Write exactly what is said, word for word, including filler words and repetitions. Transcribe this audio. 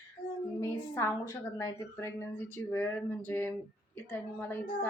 मी सांगू शकत नाही ते प्रेग्नन्सीची वेळ म्हणजे त्यांनी मला इतका.